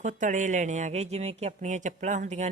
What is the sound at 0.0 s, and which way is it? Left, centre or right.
Speech, right.